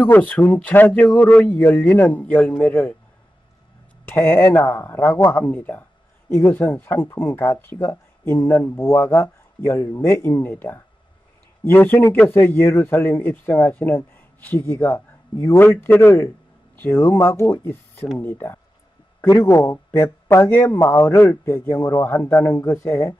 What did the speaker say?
그리고 순차적으로 열리는 열매를 테에나라고 합니다. 이것은 상품 가치가 있는 무화과 열매입니다. 예수님께서 예루살렘 입성하시는 시기가 유월절을 즈음하고 있습니다. 그리고 벳바게 마을을 배경으로 한다는 것에